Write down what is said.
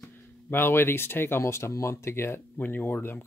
By the way, these take almost a month to get when you order them.